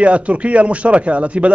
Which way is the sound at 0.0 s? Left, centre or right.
Right.